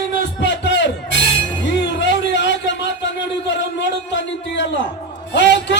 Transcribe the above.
Inspector, ಈ rowdy ಹಾಗೆ ಮಾತನಾಡಿದರೆ ನೋಡುತ್ತಾ ನಿಂತಿಯಲ್ಲ. ಆ.